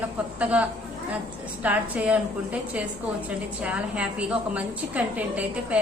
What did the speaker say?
కొత్తగా స్టార్ట్ చేయాలనుకుంటే చేసుకోవచ్చండి. చాలా హ్యాపీగా ఒక మంచి కంటెంట్ అయితే.